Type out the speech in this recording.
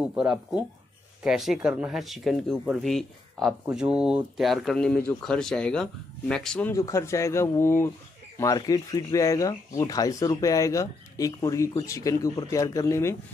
ऊपर आपको कैसे करना है, चिकन के ऊपर भी आपको जो तैयार करने में जो खर्च आएगा, मैक्सिमम जो खर्च आएगा वो मार्केट फीड पे आएगा, वो 250 रुपये आएगा एक मुर्गी को चिकन के ऊपर तैयार करने में।